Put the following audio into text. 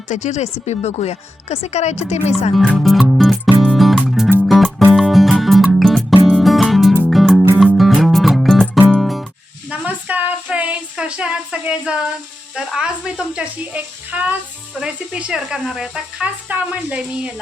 त्याची रेसिपी बघूया. कसे करायचे ते मी सांगते. नमस्कार फ्रेंड्स, कसे आहात सगळेजण? तर आज मी तुमच्याशी एक खास रेसिपी शेअर करणार आहे. आता खास का म्हणलंय मी ह्याला?